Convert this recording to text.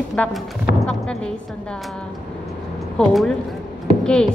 Back the lace on the hole. Okay.